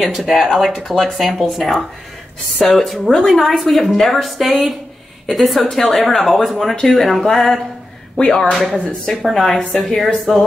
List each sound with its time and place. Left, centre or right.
0.0 s speech: centre